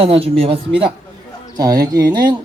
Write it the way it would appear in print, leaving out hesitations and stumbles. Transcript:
하나 준비해봤습니다. 자, 여기는.